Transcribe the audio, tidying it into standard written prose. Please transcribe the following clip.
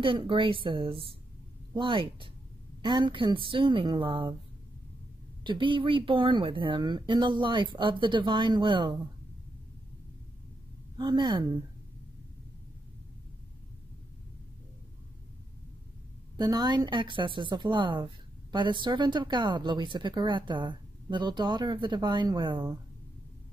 Graces, light, and consuming love, to be reborn with him in the life of the divine will. Amen. The Nine Excesses of Love by the Servant of God, Luisa Piccarreta, Little Daughter of the Divine Will.